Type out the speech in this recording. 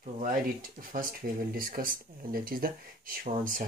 Provided first we will discuss, and that is the Schwann cell.